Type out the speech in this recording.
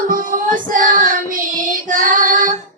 మోసమేగా.